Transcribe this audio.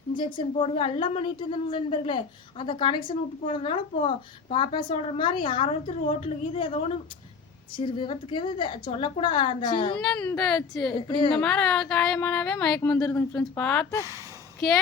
Injection போடுவேன், எல்லாம் பண்ணிட்டு இருந்தேனுங்க நண்பர்களே. அந்த கனெக்ஷன் விட்டு போனதுனால பாப்பா சொல்கிற மாதிரி யாரோ ஒருத்தர் ரோட்டில் கீது ஏதோ ஒன்று சிறு விபத்துக்கு எது சொல்லக்கூடாது. அந்த சின்ன இந்த இப்படி இந்த மாதிரி காயமானாவே மயக்கம் வந்துடுதுங்க ஃப்ரெண்ட்ஸ். பார்த்து.